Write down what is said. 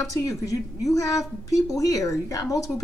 Up to you, because you have people here. You got multiple